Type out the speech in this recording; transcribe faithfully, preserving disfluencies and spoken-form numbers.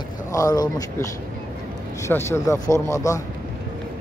Ayrılmış bir şəkildə, formada.